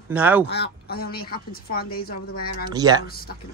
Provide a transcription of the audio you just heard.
No. I only happened to find these over the warehouse. Yeah. I was stacking.